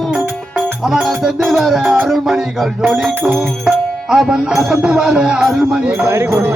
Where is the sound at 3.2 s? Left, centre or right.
Right.